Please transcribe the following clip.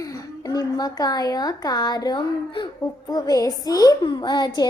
నిమ్మకాయ, కారం, ఉప్పు వేసి.